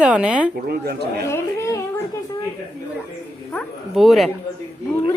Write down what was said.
బూరె.